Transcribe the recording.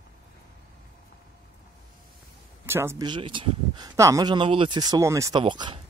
Час біжить. Так, ми вже на вулиці Солоний Ставок.